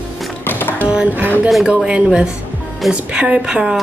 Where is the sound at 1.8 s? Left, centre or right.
Centre.